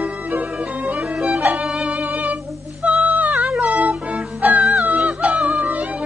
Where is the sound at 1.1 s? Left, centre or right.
Right.